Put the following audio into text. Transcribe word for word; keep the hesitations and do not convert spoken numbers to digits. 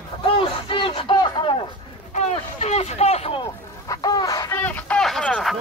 Puścić posłów! Puścić posłów! Puścić posłów!